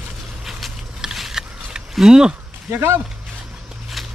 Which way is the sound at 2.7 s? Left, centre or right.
Right.